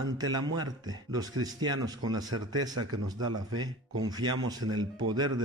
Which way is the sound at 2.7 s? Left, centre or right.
Right.